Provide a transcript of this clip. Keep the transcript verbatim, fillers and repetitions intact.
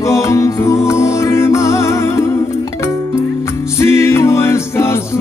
Conforma si no estás.